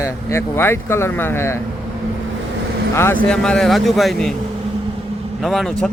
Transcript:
એક વ્હાઈટ કલરમાં છે. આ છે અમારે રાજુભાઈની 99.